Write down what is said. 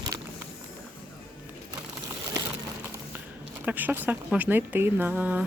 Так що все, можна йти на.